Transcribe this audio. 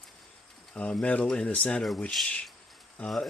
metal in the center, which